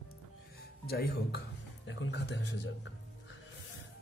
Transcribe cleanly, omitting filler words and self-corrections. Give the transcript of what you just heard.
যাই হোক, এখন খাতায় আসা যাক।